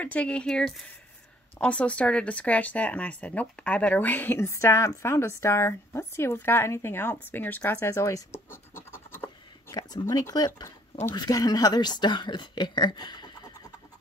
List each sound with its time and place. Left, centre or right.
0.0 s speech: centre
4.5 s a woman's voice: left
7.9 s a woman's voice: left
8.5 s scratch: left
9.8 s speech: left